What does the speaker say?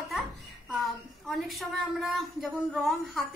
অনেক সময় আমরা যখন রং হাতে